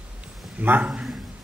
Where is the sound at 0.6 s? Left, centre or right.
Right.